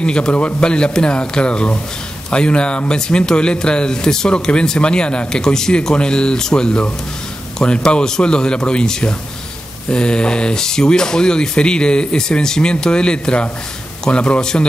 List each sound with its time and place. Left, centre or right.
0.0 s speech: centre